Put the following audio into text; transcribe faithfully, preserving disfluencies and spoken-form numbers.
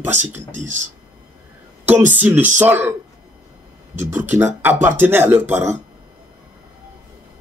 Pas ce qu'ils disent. Comme si le sol du Burkina appartenait à leurs parents.